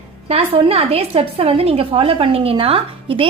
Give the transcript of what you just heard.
நான் சொன்ன அதே ஸ்டெப்ஸை வந்து நீங்கள் ஃபாலோ பண்ணீங்கன்னா இதே